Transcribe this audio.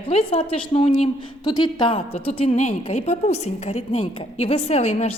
Тепло й затишно у нім. Тут і тато, тут і ненька, і бабусенька рідненька, і веселий наш.